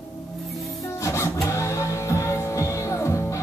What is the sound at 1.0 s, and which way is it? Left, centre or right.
Music, left.